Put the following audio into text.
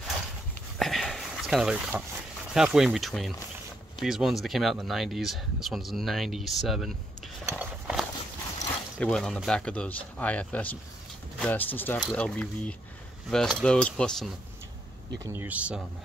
It's kind of like halfway in between. These ones that came out in the 90s. This one's 97. They went on the back of those IFS vests and stuff, the LBV vest. Those plus some, you can use some.